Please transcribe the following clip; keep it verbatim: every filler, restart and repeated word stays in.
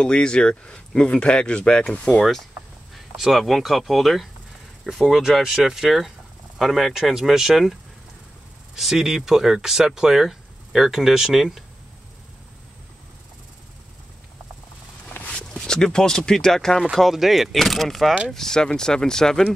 Easier moving packages back and forth. Still have one cup holder, your four-wheel drive shifter, automatic transmission, C D pl- or cassette player, air conditioning. So give Postal Pete dot com a call today at eight one five, seven seven seven,